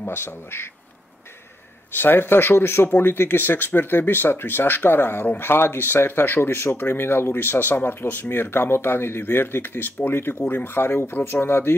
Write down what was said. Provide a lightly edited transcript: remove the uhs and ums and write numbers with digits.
მასალაში. საერთაშორისო პოლიტიკის ექსპერტებისათვის აშკარაა, რომ ჰააგის საერთაშორისო კრიმინალური სასამართლოს მიერ გამოტანილი ვერდიქტის პოლიტიკური მხარე უფრო წონადი.